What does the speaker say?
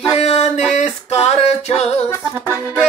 Escarchas.